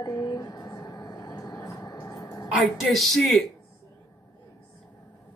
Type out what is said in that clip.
I that shit.